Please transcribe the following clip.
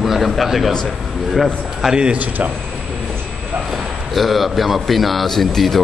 Buona campagna. Tante cose. Grazie. Arrivederci, ciao. Abbiamo appena sentito.